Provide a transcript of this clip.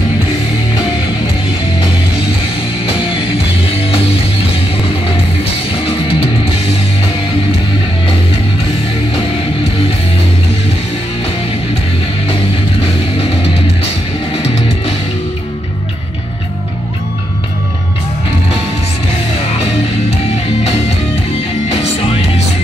(no speech)